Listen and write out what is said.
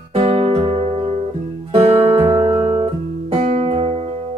(no speech)